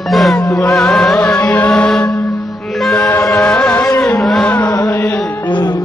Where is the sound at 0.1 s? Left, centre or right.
Centre.